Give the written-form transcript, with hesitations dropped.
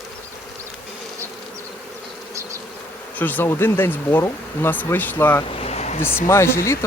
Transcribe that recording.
Що ж, за один день збору у нас вийшла десь майже літр.